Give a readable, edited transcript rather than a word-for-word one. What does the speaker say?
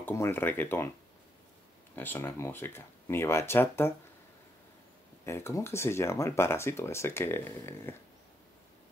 Como el reggaetón. Eso no es música. Ni bachata. ¿Cómo que se llama el parásito ese que?